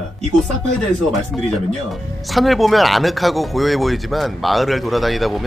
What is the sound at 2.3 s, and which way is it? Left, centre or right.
Speech, centre.